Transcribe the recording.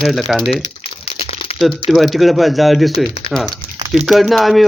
साईडला कांदे. तर तिकडे पाय जाळ दिसतोय. हां, तिकडनं आम्ही.